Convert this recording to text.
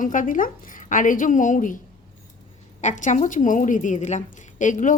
লঙ্কা দিলাম, আর এই যে মৌরি, 1 চামচ মৌরি দিয়ে দিলাম। এগুলো।